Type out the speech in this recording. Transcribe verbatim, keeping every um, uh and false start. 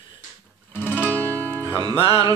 I might have.